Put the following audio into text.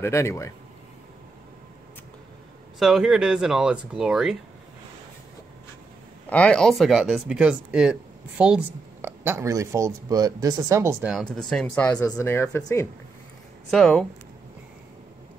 It anyway. So here it is in all its glory. I also got this because it folds, not really folds, but disassembles down to the same size as an AR-15. So